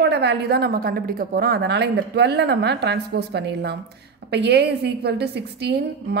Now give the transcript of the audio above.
Value தான் நம்ம கண்டுபிடிக்க போகிறோம். அதனால் இந்த 12 நம்ம டிரான்ஸ்போஸ் பண்ணிடலாம். அப்போ A is equal to 16.